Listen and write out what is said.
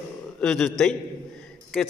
E de t.